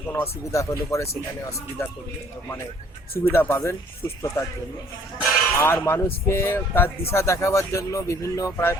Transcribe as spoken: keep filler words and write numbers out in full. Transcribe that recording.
কোনো অসুবিধা হলে পরে সেখানে অসুবিধা করবে, মানে সুবিধা পাবেন সুস্থতার জন্য। আর মানুষকে তার দিশা দেখাবার জন্য বিভিন্ন প্রায়।